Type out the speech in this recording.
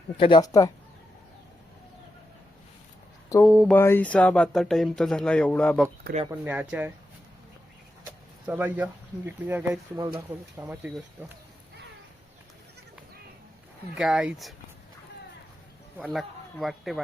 का जास्त आहे? तो भाई साहेब, आता टाइम तर झाला एवढा, बकऱ्या पण न्यायच्या आहे. चला या इकडे या गाईज, तुम्हाला दाखवतो कामाची गोष्ट. गाईज, मला वाटते.